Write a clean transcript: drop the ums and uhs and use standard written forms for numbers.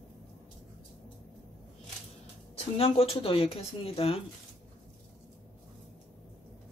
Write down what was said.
청양고추도 넣겠습니다.